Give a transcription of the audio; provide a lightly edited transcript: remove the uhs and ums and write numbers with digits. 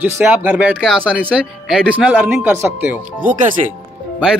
जिससे आप घर बैठ के आसानी से एडिशनल अर्निंग कर सकते हो। वो कैसे? भाई?